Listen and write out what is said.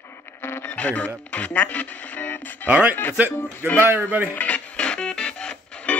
I think I heard that. All right, that's it. Goodbye, everybody.